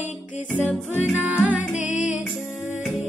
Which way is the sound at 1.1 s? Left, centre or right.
Right.